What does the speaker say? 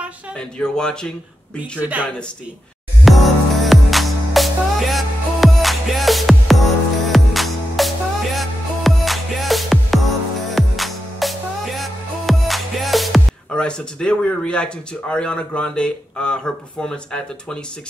And you're watching Beecher Dynasty. Alright, so today we are reacting to Ariana Grande, her performance at the 2016